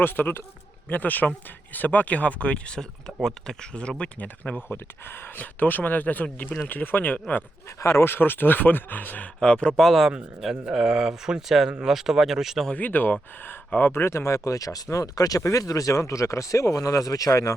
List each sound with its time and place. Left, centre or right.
0.0 s speech: left
4.2 s speech: left
7.8 s speech: left
8.0 s speech: left
9.4 s speech: left
9.7 s speech: centre
10.7 s speech: centre
12.7 s speech: left
13.9 s speech: left